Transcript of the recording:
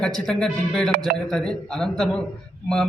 ఖచ్చితంగా దింపేయడం జరుగుతుంది. అనంతరం.